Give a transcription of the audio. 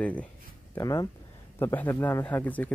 دي. تمام. طب إحنا بنعمل حاجة زي كده.